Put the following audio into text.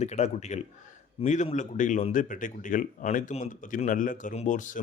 கிடா குட்டிகள். மீதமுள்ள குட்டிகள் வந்து பெட்டை குட்டிகள். அனைத்தும் வந்து பார்த்திங்கன்னா நல்ல கரும்போர்.